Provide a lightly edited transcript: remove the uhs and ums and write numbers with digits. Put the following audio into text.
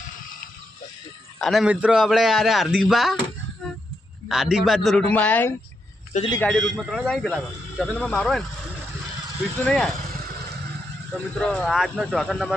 અને મિત્રો, આપણે અરે હાર્દિકબા તો રૂટમાં આવ્યા. તો કેટલી ગાડી રૂટમાં? ત્રણ જ આવી. પેલા તો ચોથો નંબર મારો હે ને, વિષ્ણુ નહીં આવ્યો. તો મિત્રો, આજનો ચોથો નંબર.